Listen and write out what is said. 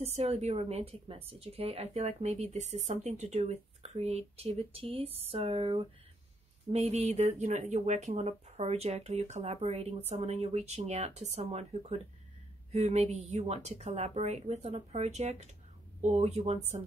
Necessarily be a romantic message, okay? I feel like maybe this is something to do with creativity. So maybe you know, you're working on a project or you're collaborating with someone and you're reaching out to someone who maybe you want to collaborate with on a project, or you want some